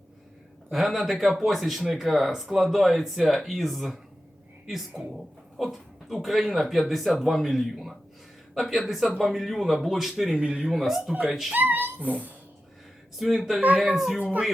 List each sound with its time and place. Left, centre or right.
0.7 s speech: centre
10.3 s speech: centre
10.7 s speech: centre
11.5 s speech: right
13.1 s speech: centre